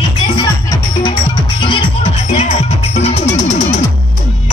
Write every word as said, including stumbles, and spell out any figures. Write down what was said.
D J Sabir, Khidirpur Bazar.